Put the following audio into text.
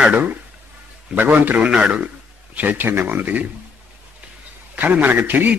భగవంతుడు ఉన్నాడు, చైతన్యం ఉంది, కానీ మనకు తెలియ.